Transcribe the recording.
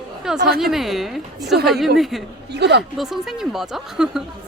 야, 잔인해. 진짜 잔인해. 이거다. 너 선생님 맞아?